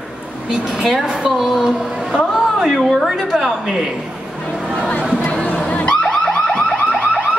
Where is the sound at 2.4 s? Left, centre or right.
Centre.